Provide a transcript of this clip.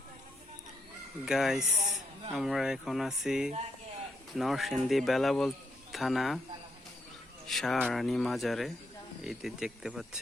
Guys, আমরা এখন আছি নরসিংদী বেলাবল থানা শাহরানী মাজারে। এই দেখতে পাচ্ছেন।